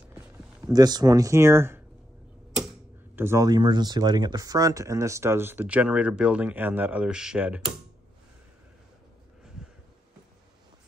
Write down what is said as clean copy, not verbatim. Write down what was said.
This one here does all the emergency lighting at the front, and this does the generator building and that other shed.